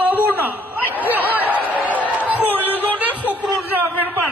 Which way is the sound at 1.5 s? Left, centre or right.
Right.